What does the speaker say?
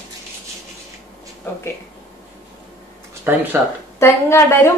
Okay, Time start. തെങ്ങടരും.